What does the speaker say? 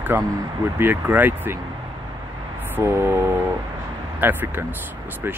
Would be a great thing for Africans, especially.